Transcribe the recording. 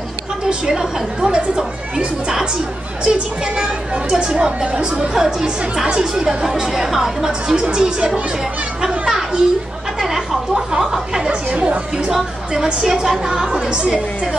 他们就学了很多的这种民俗杂技。所以今天呢，我们就请我们的民俗特技系杂技系的同学哈，那么民俗技艺系的同学，他们大一，他带来好多好好看的节目，比如说怎么切砖啊，或者是这个。